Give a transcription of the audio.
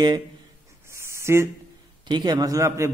ठीक है, मतलब अपने।